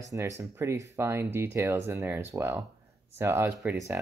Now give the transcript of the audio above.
And there's some pretty fine details in there as well. So I was pretty satisfied.